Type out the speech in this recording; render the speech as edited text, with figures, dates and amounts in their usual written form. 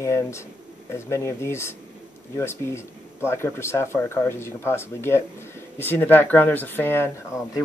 And as many of these USB Black Raptor Sapphire cards as you can possibly get. You see in the background there's a fan. They